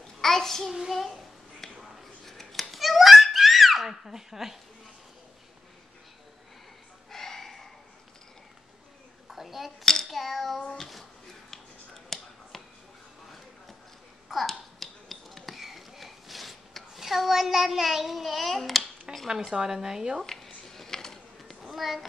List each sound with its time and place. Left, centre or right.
0.0 s child singing: centre
0.7 s a sound: centre
7.1 s a sound: centre
9.3 s a child's voice: centre
10.0 s child singing: centre
10.8 s speech: centre
11.5 s finger snapping: centre
14.5 s finger snapping: centre
19.1 s dishes: centre
19.5 s a woman's voice: centre
20.2 s a sound: centre
21.5 s a sound: centre